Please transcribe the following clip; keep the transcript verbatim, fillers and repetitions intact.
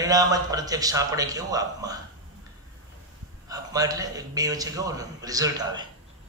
પરિણામ જ પ્રત્યક્ષ સાંપડે કેવું આપમાં. આપમાં એટલે એક બે વચ્ચે કેવું ને રિઝલ્ટ આવે.